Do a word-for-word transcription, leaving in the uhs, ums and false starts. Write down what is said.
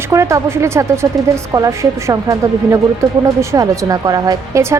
করে তপশিলি ছাত্রছাত্রীদের স্কলারশিপ সংক্রান্ত বিভিন্ন গুরুত্বপূর্ণ বিষয় আলোচনা করা হয়। এছাড়া।